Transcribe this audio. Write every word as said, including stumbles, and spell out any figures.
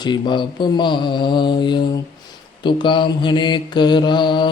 बाप माय. तुका म्हणे करा.